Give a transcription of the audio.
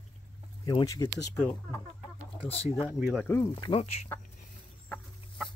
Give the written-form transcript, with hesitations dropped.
Yeah, once you get this built, they'll see that and be like, ooh, lunch.